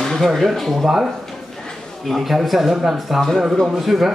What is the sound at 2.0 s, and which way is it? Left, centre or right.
Speech, centre.